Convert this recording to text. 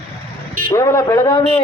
ಕೇವಲ ಬೆಳಗಾವಿ.